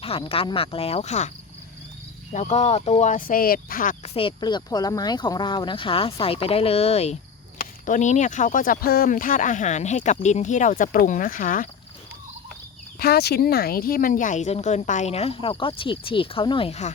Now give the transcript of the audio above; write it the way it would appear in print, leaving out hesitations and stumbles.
ผ่านการหมักแล้วค่ะ แล้วก็ตัวเศษผักเศษเปลือกผลไม้ของเรานะคะ ใส่ไปได้เลย ตัวนี้เนี่ยเขาก็จะเพิ่มธาตุอาหารให้กับดินที่เราจะปรุงนะคะ ถ้าชิ้นไหนที่มันใหญ่จนเกินไปนะ เราก็ฉีกเขาหน่อยค่ะ